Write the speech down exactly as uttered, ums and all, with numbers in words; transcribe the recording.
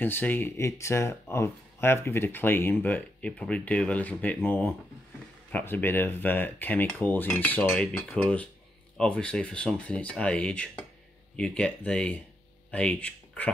Can see it, uh, I've, I have given it a clean, but it probably do have a little bit more, perhaps a bit of uh, chemicals inside, because obviously for something its age, you get the age.